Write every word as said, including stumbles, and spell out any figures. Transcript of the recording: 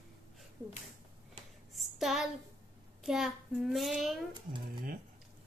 Stalgamin. Oui.